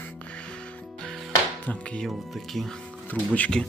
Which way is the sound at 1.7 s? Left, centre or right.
Centre.